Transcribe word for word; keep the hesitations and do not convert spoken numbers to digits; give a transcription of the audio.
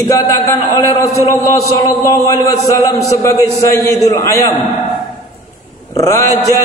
Dikatakan oleh Rasulullah Shallallahu Alaihi Wasallam sebagai Sayyidul Ayam, raja.